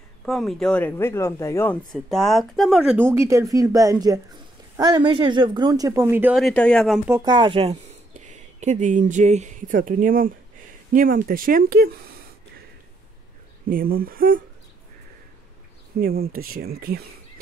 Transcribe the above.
Pomidorek wyglądający tak. No może długi ten film będzie, ale myślę, że w gruncie pomidory to ja wam pokażę kiedy indziej. I co, tu nie mam tasiemki? Nie mam. Nie mam tasiemki.